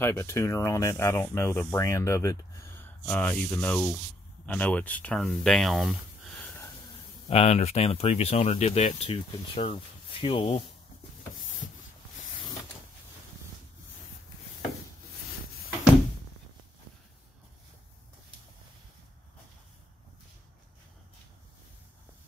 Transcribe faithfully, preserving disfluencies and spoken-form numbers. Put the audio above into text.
Type of tuner on it. I don't know the brand of it, uh, even though I know it's turned down. I understand the previous owner did that to conserve fuel.